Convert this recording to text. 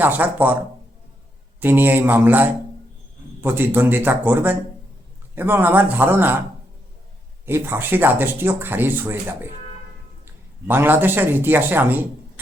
আসার পর তিনি এই মামলায় প্রতিদ্বন্দ্বিতা করবেন এবং আমার ধারণা এই ফাঁসির আদেশটিও খারিজ হয়ে যাবে। বাংলাদেশের ইতিহাসে আমি